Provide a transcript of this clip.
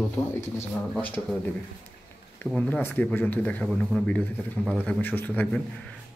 দ্রুত এই কিডনিটা নষ্ট করে দেবে। তো বন্ধুরা, আজকে এ পর্যন্তই, দেখাবো অন্য কোনো ভিডিওতে। ততক্ষণ ভালো থাকবেন, সুস্থ থাকবেন।